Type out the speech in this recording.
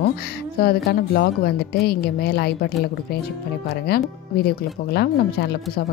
So அதுக்கான vlog வந்துட்டு இங்கே மேலே ஐ பட்டனில் கொடுக்குறேன், செக் பண்ணி பாருங்கள். வீடியோக்குள்ளே போகலாம். நம்ம சேனலில் புதுசாக.